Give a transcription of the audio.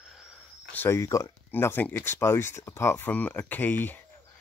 So you've got nothing exposed apart from a key.